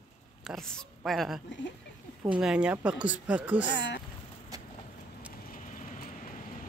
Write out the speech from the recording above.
Kerspel. Bunganya bagus-bagus.